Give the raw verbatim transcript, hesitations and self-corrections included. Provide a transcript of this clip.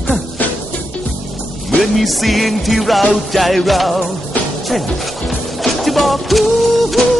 เหมือนมีเสียงที่เราใจเรา เช่น จะบอกฮู